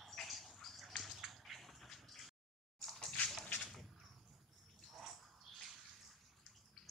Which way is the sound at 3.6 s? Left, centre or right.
Centre.